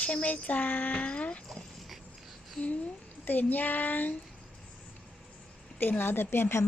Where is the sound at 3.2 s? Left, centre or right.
Left.